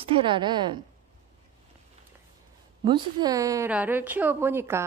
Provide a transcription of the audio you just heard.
몬스테라를 키워보니까.